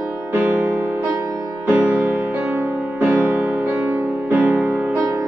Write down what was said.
(no speech)